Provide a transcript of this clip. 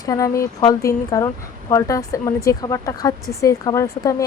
এখানে আমি ফল দিইনি, কারণ ফলটা মানে যে খাবারটা খাচ্ছে সেই খাবারের সাথে আমি।